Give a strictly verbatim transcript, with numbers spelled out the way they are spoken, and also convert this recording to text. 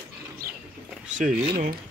See, you know.